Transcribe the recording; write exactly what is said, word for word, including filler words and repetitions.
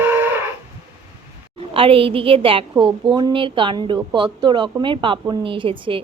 আর এইদিকে দেখো বন্যের কাণ্ড, কত রকমের পাঁপড় নিয়ে এসেছে।